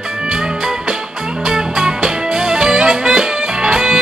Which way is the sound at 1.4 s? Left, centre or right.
Centre.